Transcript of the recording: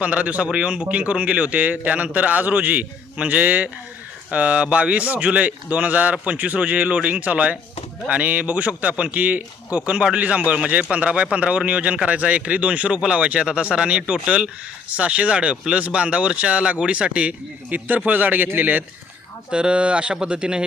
15 दिवसापूर्वी येऊन बुकिंग करून गेले होते. त्यानंतर आज रोजी म्हणजे 22 जुलै 2025 रोजी हे लोडिंग चालू आहे आणि बघू शकतो आपण की कोकण भाडोली जांभळ म्हणजे 15 बाय 15वर नियोजन करायचं आहे. एकरी 200 रोपं लावायचे आहेत. आता सरांनी टोटल 600 झाडं प्लस बांधावरच्या लागवडीसाठी इतर फळझाडं घेतलेले आहेत. तर अशा पद्धतीने हे.